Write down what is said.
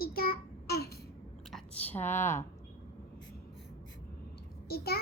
এটা এফ। আচ্ছা। এটা।